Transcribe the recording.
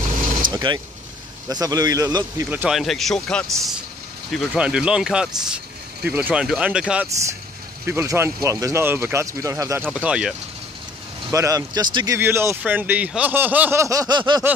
Okay, let's have a little look. People are trying to take shortcuts. People are trying to do long cuts. People are trying to do undercuts. People are trying, well, there's no overcuts. We don't have that type of car yet. But just to give you a little friendly